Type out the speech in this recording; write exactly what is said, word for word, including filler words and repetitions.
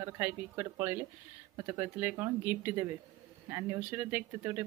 ଖାଇ ପିଇ କୁଆଡ଼େ ପଳେଇଲେ। ମୋତେ କହିଥିଲେ କ'ଣ ଗିଫ୍ଟ ଦେବେ ଆନିଭର୍ସରୀ, ଦେଖ ତୋତେ ଗୋଟେ।